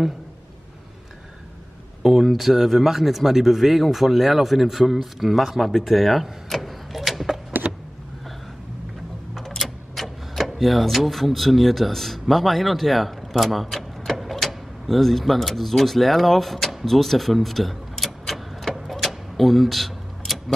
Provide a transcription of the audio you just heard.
Und wir machen jetzt mal die Bewegung von Leerlauf in den fünften. Mach mal bitte, ja? Ja, so funktioniert das. Mach mal hin und her, ein paar Mal. Ne, sieht man, also so ist Leerlauf und so ist der fünfte. Und